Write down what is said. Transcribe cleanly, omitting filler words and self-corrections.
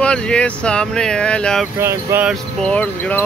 और ये सामने है लेफ्ट हैंड पर स्पोर्ट्स ग्राउंड।